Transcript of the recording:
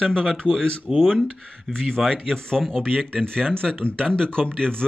Temperatur ist und wie weit ihr vom Objekt entfernt seid. Und dann bekommt ihr